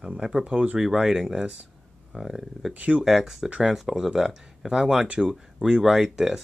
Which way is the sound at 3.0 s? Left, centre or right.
Centre.